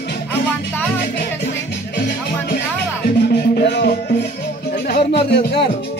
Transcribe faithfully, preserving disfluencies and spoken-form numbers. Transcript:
Aguantaba, fíjese. Aguantaba. Pero es mejor no arriesgar.